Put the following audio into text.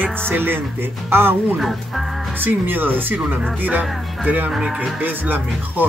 Excelente, A1. Sin miedo a decir una mentira, créanme que es la mejor.